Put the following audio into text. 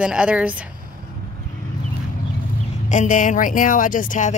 Than others. And then right now I just have